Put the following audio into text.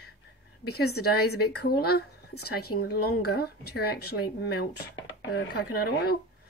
Because the day's a bit cooler, it's taking longer to actually melt the coconut oil.